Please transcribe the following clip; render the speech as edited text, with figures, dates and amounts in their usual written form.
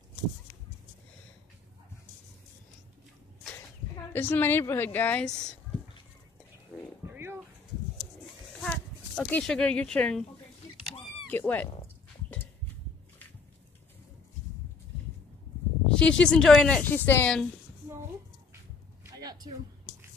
This is my neighborhood, guys. There we go. Okay, sugar, your turn. Get wet. She's enjoying it. She's staying. No. I got two.